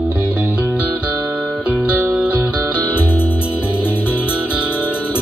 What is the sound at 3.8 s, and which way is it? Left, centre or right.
Music, left.